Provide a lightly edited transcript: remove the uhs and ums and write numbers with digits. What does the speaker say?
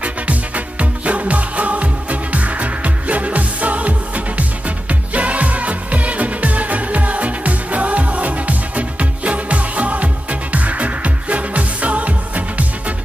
You're my heart, you're my soul. Yeah, I'm feeling that I love will grow. You're my heart, you're my soul.